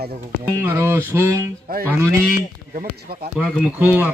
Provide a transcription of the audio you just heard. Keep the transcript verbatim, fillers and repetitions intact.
Aro song banoni wa gumko.